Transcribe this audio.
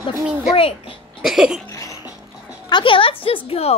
The frick. Okay, let's just go.